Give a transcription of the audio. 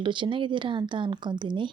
ಎಲ್ಲರೂ ಚೆನ್ನಾಗಿದ್ದೀರಾ ಅಂತ ಅನ್ಕೊತೀನಿ.